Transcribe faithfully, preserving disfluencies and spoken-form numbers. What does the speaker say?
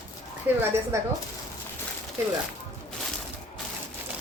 हे बघा, आधी असं दाखव. हे बघा.